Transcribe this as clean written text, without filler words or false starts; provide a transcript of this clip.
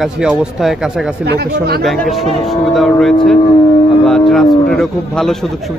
কাছাকাছি অবস্থায় কাছাকাছি লোকেশনে ব্যাংকের সুযোগ সুবিধাও রয়েছে, আবার ট্রান্সপোর্টেরও খুব ভালো সুযোগ সুবিধা।